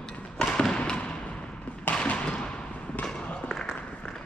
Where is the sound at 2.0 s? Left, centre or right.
Left.